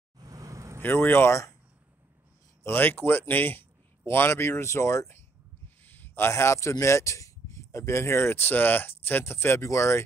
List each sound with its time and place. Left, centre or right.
0.2 s a sound: right
0.8 s speech: left
2.6 s speech: left
5.9 s a sound: left
6.3 s speech: left
9.2 s speech: left